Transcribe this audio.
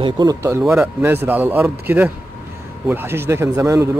هيكون الورق نازل على الأرض كده، والحشيش ده كان زمانه دلوقتي.